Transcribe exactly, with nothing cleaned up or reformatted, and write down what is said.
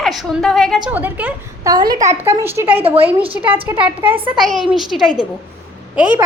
সন্ধ্যা হয়ে গেছে, ওদেরকে তাহলে টাটকা মিষ্টিটাই দেবো। এই মিষ্টিটা আজকে টাটকা এসেছে, তাই এই মিষ্টিটাই দেবো। এই।